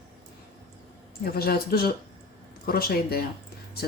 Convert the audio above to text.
Я вважаю, це дуже хороша ідея. Все.